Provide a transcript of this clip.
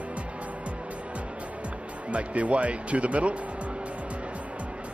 Make their way to the middle.